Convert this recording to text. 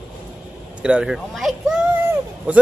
Let's get out of here. Oh my god!